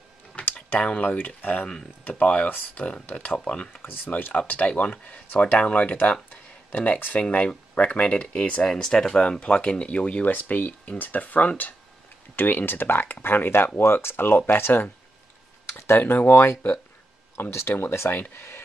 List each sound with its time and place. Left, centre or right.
0.4 s typing: left
0.7 s speech: left
1.1 s speech: left
3.3 s speech: centre
3.8 s speech: left
4.1 s speech: left
6.3 s a sound: left
7.2 s speech: left
10.2 s speech: left
16.0 s speech: left
17.5 s speech: left
18.3 s speech: left